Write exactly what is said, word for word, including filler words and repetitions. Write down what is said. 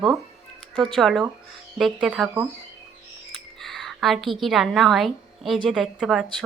তো চলো দেখতে থাকো আর কি কি রান্না হয়। এই যে দেখতে পাচ্ছ।